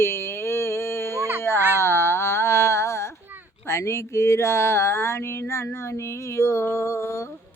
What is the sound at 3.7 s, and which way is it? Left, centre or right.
Speech, left.